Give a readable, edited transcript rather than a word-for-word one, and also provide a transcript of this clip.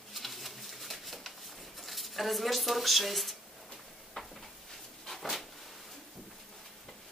Размер 46.